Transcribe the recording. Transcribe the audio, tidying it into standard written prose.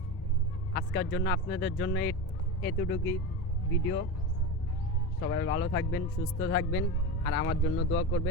আজকের জন্য আপনাদের জন্য এতটুকুই ভিডিও। সবাই ভালো থাকবেন, সুস্থ থাকবেন, আর আমার জন্য দোয়া করবেন।